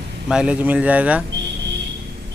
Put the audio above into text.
Mileage मिल जाएगा।